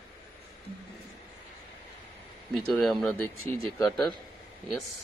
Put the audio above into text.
ভিতরে আমরা দেখছি যে কাটার, ইয়েস।